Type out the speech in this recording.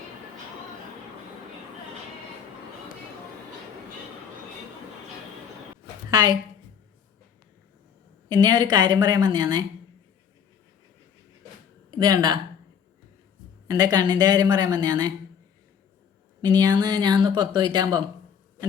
Hi, ഇന്ന് ഞാൻ ഒരു കാര്യം പറയാൻ വന്നതാണേ. ഇത് കണ്ട, എന്റെ കണ്ണിന്റെ കാര്യം പറയാൻ വന്നതാണേ. മിനിയാന്ന് ഞാൻ ഒന്ന് പുറത്ത് പോയിട്ടാകുമ്പം.